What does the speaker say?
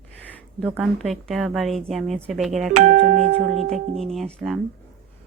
দোকান তো একটা। আবার এই যে আমি হচ্ছে ব্যাগে রাখার জন্য এই ঝুড়িটা কিনে নিয়ে আসলাম।